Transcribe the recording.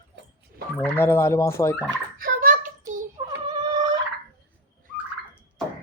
3.5-4 മാസമായി കാണും.